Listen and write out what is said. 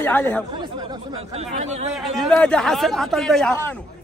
عليهم؟ لماذا حسن أعطى البيعة؟